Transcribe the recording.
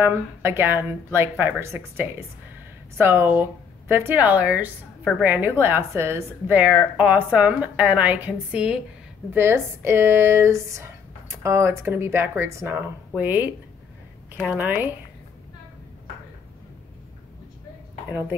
Them again, like 5 or 6 days. So $50 for brand new glasses. They're awesome. And I can see this is, oh, it's going to be backwards now. Wait, can I? I don't think.